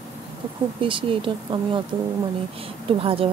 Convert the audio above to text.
তো খুব বেশি এটা আমি অত মানে একটু ভাজা।